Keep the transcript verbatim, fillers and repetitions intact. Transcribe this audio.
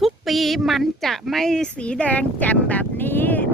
ทุกปีมันจะไม่สีแดงแจ่มแบบนี้